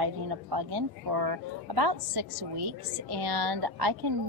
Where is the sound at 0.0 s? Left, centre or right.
Right.